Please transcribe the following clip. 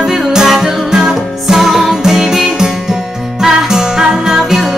You like a love song, baby. I love you.